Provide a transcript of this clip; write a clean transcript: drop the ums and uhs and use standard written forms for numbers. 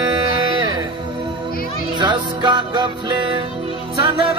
जसका गफले।